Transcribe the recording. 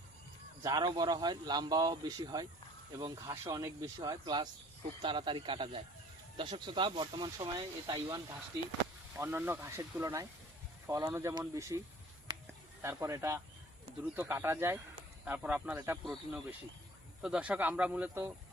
জারও বড় হয়, লম্বাও বেশি হয় এবং ঘাসও অনেক বেশি হয়, প্লাস খুব তাড়াতাড়ি কাটা যায়। দর্শক শ্রোতা, বর্তমান সময়ে এই তাইওয়ান ঘাসটি অন্যান্য ঘাসের তুলনায় ফলনও যেমন বেশি, তারপর এটা দ্রুত কাটা যায়, তারপর আপনার এটা প্রোটিনও বেশি। তো দর্শক, আমরা মূলত